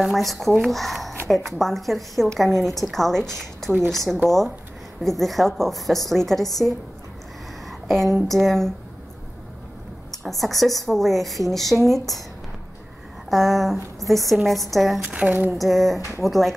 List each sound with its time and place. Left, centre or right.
0.0 s a woman's voice: centre
7.6 s a sound: centre
8.3 s a woman's voice: centre
10.1 s a woman's voice: centre
13.3 s a woman's voice: centre
15.0 s speech: centre
15.5 s a woman's voice: centre